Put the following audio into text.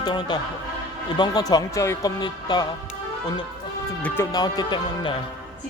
또는 이번 건 정적일 겁니다. 오늘 좀 늦게 나왔기 때문에.